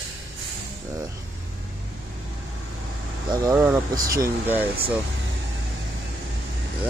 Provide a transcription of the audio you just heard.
Yeah. I gotta run up the string, guys, so. Yeah.